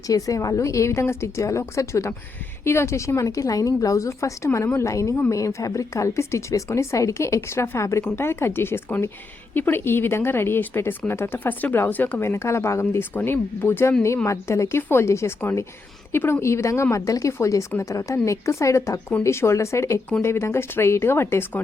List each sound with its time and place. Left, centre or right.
0.1 s speech: left
12.2 s speech: left
14.3 s speech: left